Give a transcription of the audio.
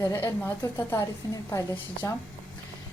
Elmalı turta tarifini paylaşacağım.